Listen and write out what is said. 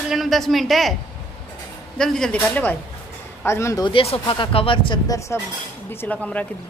10 minute है, जल्दी जल्दी कर ले भाई। आज मैंने धो दिया सोफा का कवर, चादर सब, बिचला कमरा की।